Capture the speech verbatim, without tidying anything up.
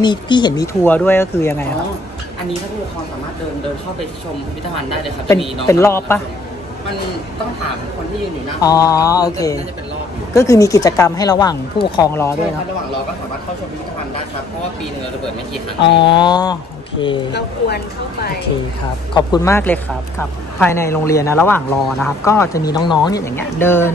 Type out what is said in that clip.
มีพี่เห็นมีทัวร์ด้วยก็คือยังไงครับ อ๋ออันนี้ถ้าผู้ปกครองสามารถเดินเดินเข้าไปชมพิพิธภัณฑ์ได้เลยครับ เป็น จะมีน้อง เป็นรอบปะ มันต้องถามคนที่ยืนอยู่หน้า อ๋อโอเค น่าจะเป็นรอบอยู่ ก็คือมีกิจกรรมให้ระหว่างผู้ปกครองรอด้วยเนาะ ใช่ครับระหว่างรอก็สามารถเข้าชมพิพิธภัณฑ์ได้ครับ เพราะว่าปีหนึ่งเราจะเปิดไม่กี่ครั้ง อ๋อโอเค เราควรเข้าไป โอเคครับ ขอบคุณมากเลยครับครับ ภายในโรงเรียนนะระหว่างรอนะครับ ก็จะมีน้องๆเนี่ยอย่างเงี้ยเดิน